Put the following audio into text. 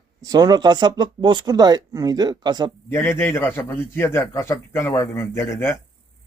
Sonra kasaplık Bozkır'da mıydı? Kasap. Deredeydi kasaplık. İki yerde kasap dükkanı vardı benim derede.